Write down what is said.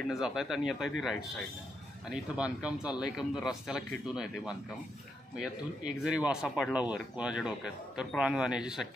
जात आहेत आणि येत आहे ती राईट साईडने. आणि इथं बांधकाम चाललंय, कम रस्त्याला खेटून आहे ते बांधकाम. मग यातून एक जरी वासा पडला वर कोणाच्या डोक्यात तर प्राण जाण्याची शक्यता.